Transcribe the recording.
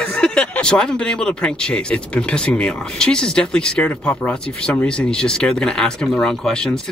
So I haven't been able to prank Chase. It's been pissing me off. Chase is deathly scared of paparazzi for some reason. He's just scared they're going to ask him the wrong questions.